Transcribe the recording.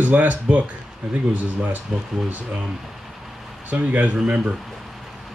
His last book, I think it was his last book, was, some of you guys remember.